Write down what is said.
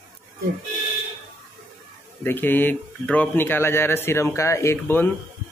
देखिए एक ड्रॉप निकाला जा रहा है सीरम का, एक बूंद।